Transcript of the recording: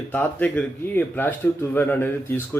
తాత దగ్గరికి ప్లాస్టిక్ దువ్వెన అనేది తీసుకొచ్చి.